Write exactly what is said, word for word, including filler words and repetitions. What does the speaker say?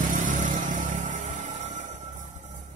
(no speech)